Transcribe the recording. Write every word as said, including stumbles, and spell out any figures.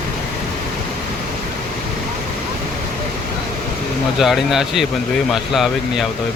એમાં જાળી નાખીએ, પણ જોઈએ માછલા આવે કે નહીં આવતા હોય.